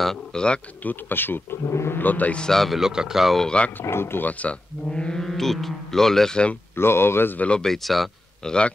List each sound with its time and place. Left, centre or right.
0.0 s speech: centre
0.8 s speech: left
1.7 s speech: left
2.0 s speech: left
2.5 s speech: centre
2.8 s speech: centre
3.8 s speech: left
4.2 s speech: left
4.8 s mantra: centre
5.2 s speech: centre
6.7 s speech: left
7.3 s speech: left
7.6 s speech: centre
8.5 s speech: centre